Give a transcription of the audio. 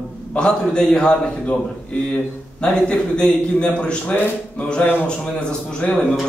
Багато людей є гарних і добрих. І навіть тих людей, які не пройшли, ми вважаємо, що ми не заслужили. Ми